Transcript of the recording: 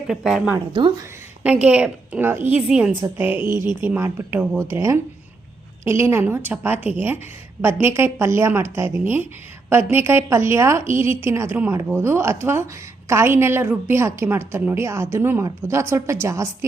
Prepare ಮಾಡೋದು ನನಗೆ easy ಅನಿಸುತ್ತೆ ಈ ರೀತಿ ಮಾಡಿಬಿಟ್ಟು ಹೋದರೆ. ಇಲ್ಲಿ ನಾನು ಚಪಾತಿಗೆ ಬದನೆಕಾಯಿ ಪಲ್ಯ ಮಾಡ್ತಾಯಿದ್ದೀನಿ. ಬದನೆಕಾಯಿ ಪಲ್ಯ ಈ ರೀತಿನಾದರೂ ಮಾಡ್ಬೋದು, ಅಥವಾ ಕಾಯಿನೆಲ್ಲ ರುಬ್ಬಿ ಹಾಕಿ ಮಾಡ್ತಾರೆ ನೋಡಿ, ಅದನ್ನು ಮಾಡ್ಬೋದು. ಅದು ಸ್ವಲ್ಪ ಜಾಸ್ತಿ.